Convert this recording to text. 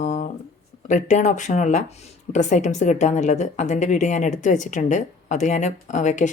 Return ഓപ്ഷനുള്ള dress items കിട്ടുക എന്നുള്ളത്. അതിന്റെ വീഡിയോ ഞാൻ എടുത്തു വെച്ചിട്ടുണ്ട്. അത് ഞാൻ വെക്കേഷൻ.